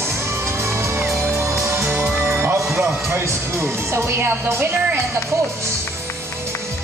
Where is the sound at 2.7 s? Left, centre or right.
Right.